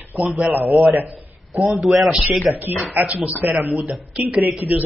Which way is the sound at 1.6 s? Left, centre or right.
Centre.